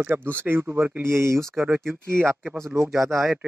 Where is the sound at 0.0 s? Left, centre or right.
Right.